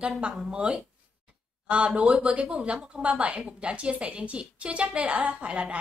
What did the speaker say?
Cân bằng mới. Đối với cái vùng giá 1037 em cũng đã chia sẻ cho anh chị, chưa chắc đây đã phải là đáy.